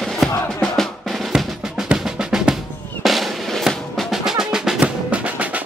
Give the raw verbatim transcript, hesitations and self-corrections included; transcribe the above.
(no speech)